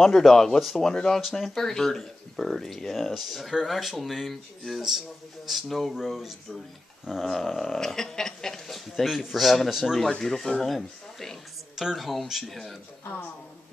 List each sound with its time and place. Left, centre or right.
0.0 s speech: centre
7.1 s speech: centre
8.7 s speech: centre
10.2 s speech: centre
11.7 s speech: centre